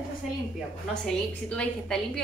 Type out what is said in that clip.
Eso se limpia, pues no se limpia. Si tú veis que está limpio,